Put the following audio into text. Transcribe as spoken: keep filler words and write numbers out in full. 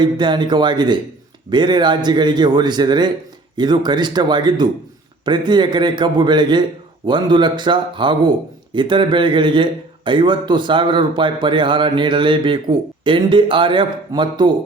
ಅವೈಜ್ಞಾನಿಕವಾಗಿದೆ. ಬೇರೆ ರಾಜ್ಯಗಳಿಗೆ ಹೋಲಿಸಿದರೆ ಇದು ಕನಿಷ್ಠವಾಗಿದ್ದು, ಪ್ರತಿ ಎಕರೆ ಕಬ್ಬು ಬೆಳೆಗೆ ಒಂದು ಲಕ್ಷ ಹಾಗೂ ಇತರ ಬೆಳೆಗಳಿಗೆ ಐವತ್ತು ಸಾವಿರ ರೂಪಾಯಿ ಪರಿಹಾರ ನೀಡಲೇಬೇಕು. ಎನ್ಡಿಆರ್ಎಫ್ ಮತ್ತು.